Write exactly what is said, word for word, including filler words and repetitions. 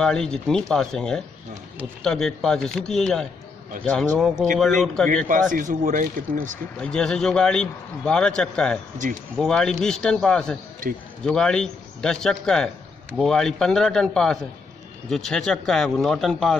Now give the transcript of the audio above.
गाड़ी जितनी पासिंग है हाँ। उतना गेट पास इशू किए जाए। जब हम लोगों को ओवरलोड का गेट पास इशू हो रहे हैं कितने उसके? भाई जैसे जो गाड़ी बारह चक्का है जी, वो गाड़ी बीस टन पास है। ठीक। जो गाड़ी दस चक्का है वो गाड़ी पंद्रह टन पास है। जो छः चक्का है वो नौ टन पास।